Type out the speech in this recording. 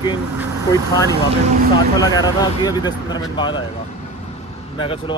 कोई था नहीं वहाँ पे। साथ वाला कह रहा था कि अभी 10-15 मिनट बाद आएगा। मैं कहा चलो।